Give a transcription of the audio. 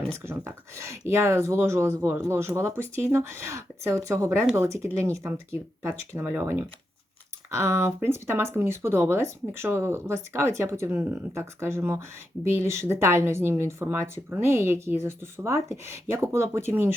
Скажімо так. Я зволожувала, зволожувала постійно. Це от цього бренду, але тільки для ніг там такі п'яточки намальовані. В принципі, та маска мені сподобалась. Якщо вас цікавить, я потім, так скажемо, більш детально знімлю інформацію про неї, як її застосувати. Я купила потім іншу.